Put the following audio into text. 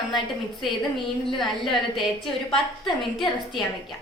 നന്നായിട്ട് മിക്സ് ചെയ്ത് മീനിൽ നല്ലപോലെ തേച്ച് ഒരു 10 മിനിറ്റ് റെസ്റ്റ് ചെയ്യാൻ വെക്കാം.